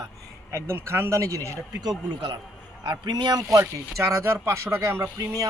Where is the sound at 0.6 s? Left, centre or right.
Right.